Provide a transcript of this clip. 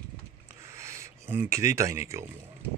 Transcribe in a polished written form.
本気で痛いね、今日も。